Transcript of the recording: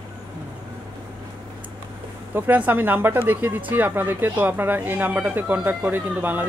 তো ফ্রেন্ডস, আমি নাম্বারটা দেখিয়ে দিচ্ছি আপনাদেরকে। তো আপনারা এই নাম্বারটাতে কন্ট্যাক্ট করে কিন্তু বাংলাদেশ।